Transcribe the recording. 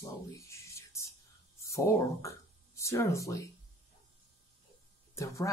Slowly. Fork? Seriously? The